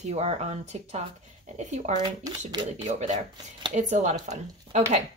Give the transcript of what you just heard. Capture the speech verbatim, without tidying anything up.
You are on TikTok, and if you aren't, you should really be over there. It's a lot of fun. Okay.